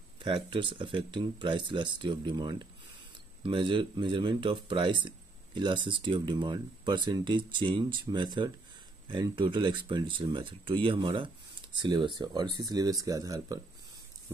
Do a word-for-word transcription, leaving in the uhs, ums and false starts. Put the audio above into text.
Factors affecting price elasticity of demand, measurement of price elasticity of demand, percentage change method and total expenditure method. तो ये हमारा syllabus है और इसी syllabus के आधार पर।